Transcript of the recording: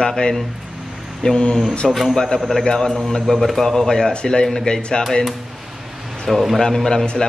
Akin. Yung sobrang bata pa talaga ako nung nagbabarko ako, kaya sila yung nag-guide sa akin. So maraming maraming salamat.